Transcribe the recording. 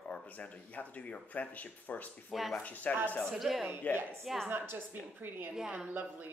Or a presenter, you have to do your apprenticeship first before you actually sell yourself. Absolutely, yes. It's not just being pretty and lovely.